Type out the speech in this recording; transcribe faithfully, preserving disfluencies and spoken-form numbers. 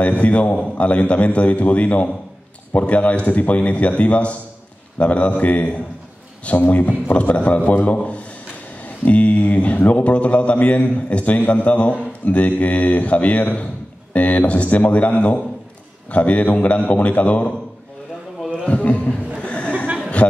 Agradecido al Ayuntamiento de Vitigudino porque haga este tipo de iniciativas. La verdad que son muy prósperas para el pueblo. Y luego, por otro lado, también estoy encantado de que Javier eh, nos esté moderando. Javier, un gran comunicador. Moderando, moderando.